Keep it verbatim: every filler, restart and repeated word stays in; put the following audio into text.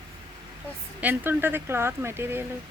ఎంత ఉంటుంది cloth material?